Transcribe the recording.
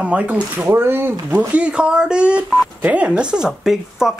Michael Jordan rookie card, dude. Damn, this is a big fucking